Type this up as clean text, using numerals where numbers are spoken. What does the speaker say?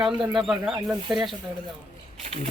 कामधंदा बघा आणि नंतर या शेताकडे जावा.